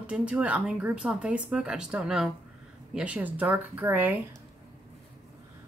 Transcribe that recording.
Into it. I'm in groups on Facebook. I just don't know. Yeah, she has dark gray.